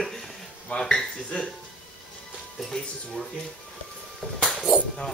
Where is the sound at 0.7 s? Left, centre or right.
Left.